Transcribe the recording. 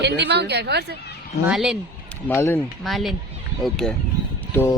હિન્દીમાં શું કહેવાય ખબર છે? માલિન. માલિન. માલિન. ઓકે, તો.